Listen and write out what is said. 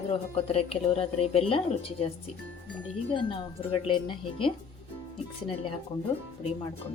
ಹಾಕೋತಾರೆ ಕೆಲವರಾದರೆ ಬೆಲ್ಲ ರುಚಿ ಜಾಸ್ತಿ. ನೋಡಿ, ಈಗ ನಾವು ಹುರುಗಡ್ಲೆಯನ್ನು ಹೀಗೆ ಮಿಕ್ಸಿನಲ್ಲಿ ಹಾಕ್ಕೊಂಡು ಪುಡಿ ಮಾಡಿಕೊಂಡು.